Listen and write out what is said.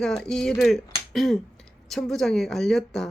이 일을 천부장에게 알렸다.